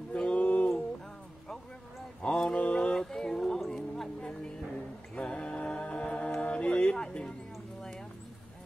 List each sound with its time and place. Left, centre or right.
0.1 s a sound: centre
2.2 s mantra: centre
2.5 s music: centre
5.1 s a capella: centre
6.4 s music: centre